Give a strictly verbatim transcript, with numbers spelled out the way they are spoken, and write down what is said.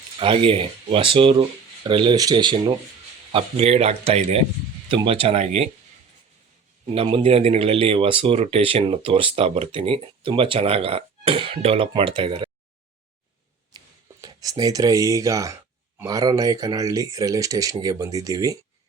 ಹಾಗೆ Hosur railway station upgrade ಆಗ್ತಾ ಇದೆ ತುಂಬ ಚೆನ್ನಾಗಿ. ನಮ್ಮ ಮುಂದಿನ ದಿನಗಳಲ್ಲಿ ಹೊಸೂರು ಸ್ಟೇಷನ್ ತೋರಿಸ್ತಾ ಬರ್ತೀನಿ. ತುಂಬ ಚೆನ್ನಾಗಿ ಡೆವಲಪ್ ಮಾಡ್ತಾ ಇದ್ದಾರೆ. ಸ್ನೇಹಿತರೆ, ಈಗ ಮಾರನಾಯಕನಹಳ್ಳಿ ರೈಲ್ವೆ ಸ್ಟೇಷನ್ಗೆ ಬಂದಿದ್ದೀವಿ.